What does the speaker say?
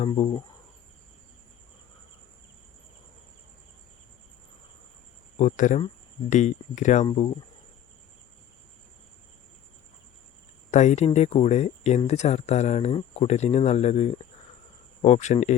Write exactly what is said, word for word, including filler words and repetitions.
ഗ്രാമ്പൂ. ഉത്തരം ഡി ഗ്രാമ്പൂ. തൈരിൻ്റെ കൂടെ എന്ത് ചേർത്താലാണ് കുടലിന് നല്ലത്? Option A.